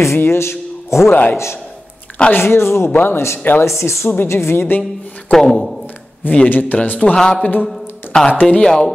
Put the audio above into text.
Vias rurais. As vias urbanas, elas se subdividem como via de trânsito rápido, arterial.